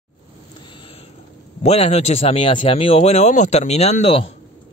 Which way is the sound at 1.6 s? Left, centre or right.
Left.